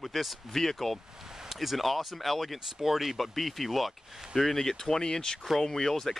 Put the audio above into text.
With this vehicle is an awesome, elegant, sporty, but beefy look. You're gonna get 20-inch chrome wheels that